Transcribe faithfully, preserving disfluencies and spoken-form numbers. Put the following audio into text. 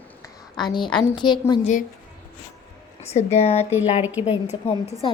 आणि आणखी एक म्हणजे सध्या ते लाडकी बहीणचं फॉर्मचं चालू.